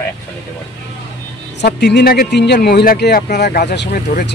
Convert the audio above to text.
Action নিতে পারবো। Sir, 3 দিন আগে তিনজন মহিলাকে আপনারা গাঁজার সময় ধরেছেন।